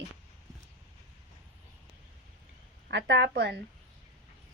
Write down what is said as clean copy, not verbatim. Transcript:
आता आपण.